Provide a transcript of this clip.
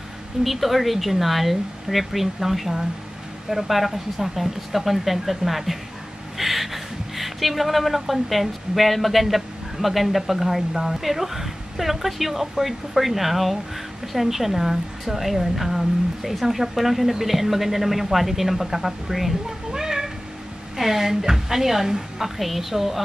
Hindi to original. Reprint lang siya. Pero para kasi sa akin, it's the content that matters. Same lang naman ang content. Well, maganda, maganda pag hardbound. Pero, ito lang kasi yung afford ko for now. Pasensya na. So, ayun. Sa isang shop ko lang siya nabili and maganda naman yung quality ng pagkaka-print. And, ano yun? Okay, so,